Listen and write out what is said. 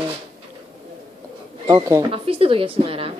Okay. Αφήστε το για σήμερα.